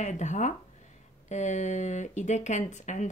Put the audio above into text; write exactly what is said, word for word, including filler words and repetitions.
بعدها آه إذا كانت عندها.